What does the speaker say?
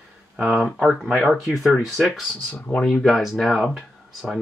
My RQ36, one of you guys nabbed, so I